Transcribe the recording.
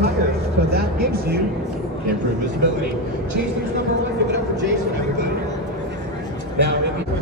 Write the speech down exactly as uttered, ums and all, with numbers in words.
Tires, so that gives you improved visibility. Jason's number one. Give it up for Jason, everybody. Now, if you